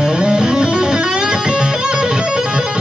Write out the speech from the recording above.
(no speech)